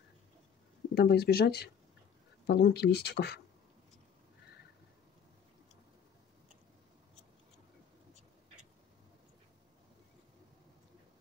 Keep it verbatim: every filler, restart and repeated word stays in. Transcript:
дабы избежать поломки листиков.